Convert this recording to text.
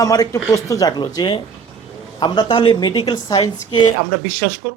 আমার একটু প্রশ্ন জাগলো যে আমরা তাহলে মেডিকেল সায়েন্সকে আমরা বিশ্বাস করব?